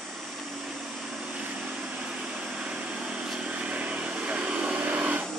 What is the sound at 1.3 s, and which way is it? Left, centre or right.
Vehicle, right.